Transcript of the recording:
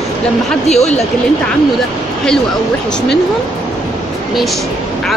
لما حد يقول لك اللي انت عامله ده حلو أو وحش منهم، ماشي.